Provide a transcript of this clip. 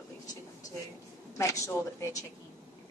To them to make sure that they're checking.